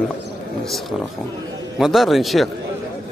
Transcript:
لا يسخر أخويا، ما ضارينش ياك.